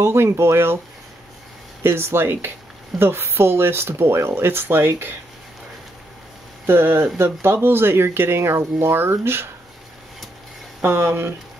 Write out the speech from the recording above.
Rolling boil is like the fullest boil. It's like the bubbles that you're getting are large.